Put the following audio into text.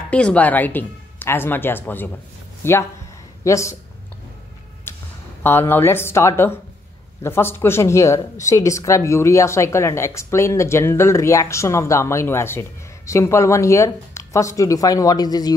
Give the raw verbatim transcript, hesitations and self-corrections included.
Practice by writing as much as possible. Yeah, yes. Uh, now let's start. Uh, the first question here, say describe urea cycle and explain the general reaction of the amino acid. Simple one here. First to define what is this.